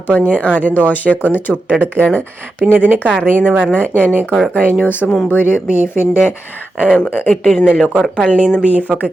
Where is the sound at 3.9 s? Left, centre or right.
Left.